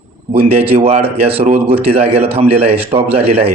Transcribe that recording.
बुंद्याची वाढ या सर्वच गोष्टी जागेला थांबलेल्या आहे, स्टॉप झालेला आहे.